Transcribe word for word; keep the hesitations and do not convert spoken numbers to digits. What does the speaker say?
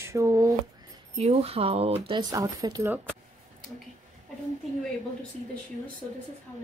Show you how this outfit looks. Okay, I don't think you're able to see the shoes, so this is how.